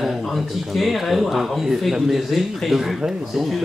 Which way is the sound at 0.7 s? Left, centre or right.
Centre.